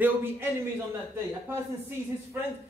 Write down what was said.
There will be enemies on that day. A person sees his friend.